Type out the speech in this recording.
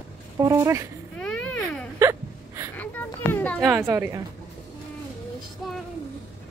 പൊറോറ. ആ സോറി. ആ.